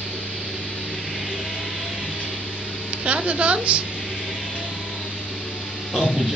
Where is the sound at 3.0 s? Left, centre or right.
Right.